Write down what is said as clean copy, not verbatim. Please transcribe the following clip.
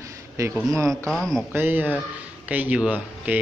Thì cũng có một cái cây dừa.